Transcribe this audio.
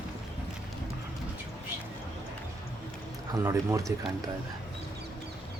ಅಲ್ಲಿ ನೋಡಿ, ಮೂರ್ತಿ ಕಾಣ್ತಾ ಇದೆ.